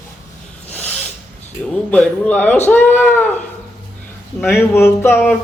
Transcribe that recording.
એવું બૈરું લાવ્યો છે, નહીં બોલતા.